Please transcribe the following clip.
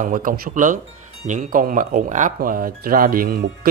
Với công suất lớn, những con mà ổn áp mà ra điện 1 kg.